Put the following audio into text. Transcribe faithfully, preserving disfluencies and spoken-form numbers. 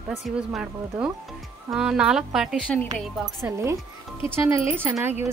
Purpose use ಮಾಡ್ಬೋದು. ನಾಲ್ಕು partition ಇದೆ ಈ ಬಾಕ್ಸಲ್ಲಿ. ಕಿಚನಲ್ಲಿ ಚೆನ್ನಾಗಿ ಯೂಸ್.